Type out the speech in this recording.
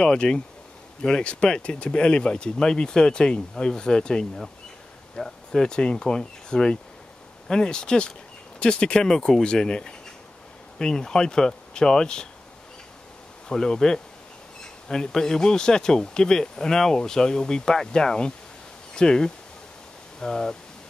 Charging, you'll expect it to be elevated, maybe 13, over 13 now. Yeah, 13.3, and it's just the chemicals in it being hypercharged for a little bit, but it will settle. Give it an hour or so, it'll be back down to